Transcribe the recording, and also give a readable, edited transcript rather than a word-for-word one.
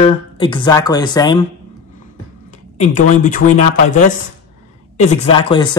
Exactly the same. And going between that by this is exactly the same.